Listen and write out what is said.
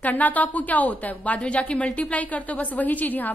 करना तो आपको क्या होता है, बाद में जाके मल्टीप्लाई करते हो, बस वही चीज यहाँ।